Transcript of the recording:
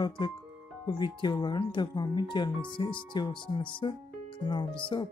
Bu videoların devamı gelmesini istiyorsanız kanalımıza.